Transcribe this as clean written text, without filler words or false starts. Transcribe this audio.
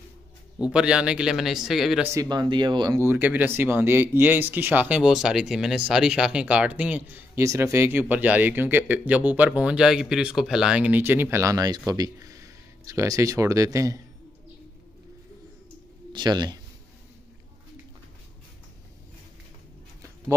ऊपर जाने के लिए मैंने इससे भी रस्सी बांध दी है, वो अंगूर के भी रस्सी बांध दी है। ये इसकी शाखें बहुत सारी थी, मैंने सारी शाखें काट दी हैं, ये सिर्फ एक ही ऊपर जा रही है, क्योंकि जब ऊपर पहुंच जाएगी फिर इसको फैलाएंगे, नीचे नहीं फैलाना इसको भी, इसको ऐसे ही छोड़ देते हैं। चलें।